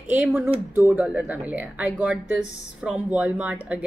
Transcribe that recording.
ایہہ مینوں $2 دا ملیا۔ I got this from Walmart.